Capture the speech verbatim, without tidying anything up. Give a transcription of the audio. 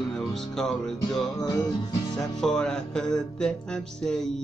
Those corridors, I thought I heard them say.